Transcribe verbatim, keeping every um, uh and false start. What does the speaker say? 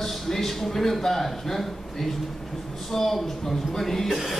Leis complementares, né? Leis do uso do solo, os planos urbanísticos.